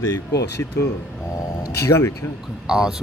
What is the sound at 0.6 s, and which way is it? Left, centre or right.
Speech, left.